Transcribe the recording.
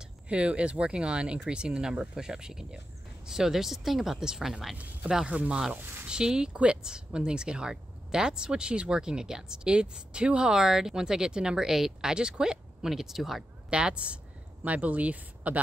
who is working on increasing the number of push-ups she can do. So there's this thing about this friend of mine, about her model. She quits when things get hard. That's what she's working against. It's too hard. Once I get to number 8, I just quit when it gets too hard. That's my belief about